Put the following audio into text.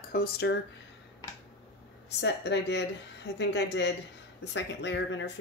Coaster set that I did. I think I did the second layer of